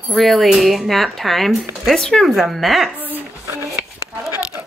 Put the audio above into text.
Really nap time. This room's a mess.